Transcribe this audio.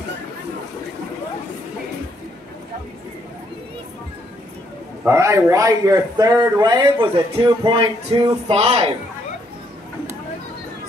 All right, White, your third wave was a 2.25.